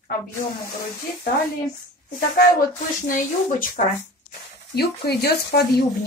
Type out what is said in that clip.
Объему груди, талии. И такая вот пышная юбочка. Юбка идет с подъюбником.